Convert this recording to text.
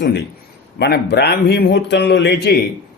మన బ్రాహ్మీ ముహూర్తంలో లేచి